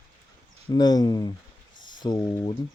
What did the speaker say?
1 0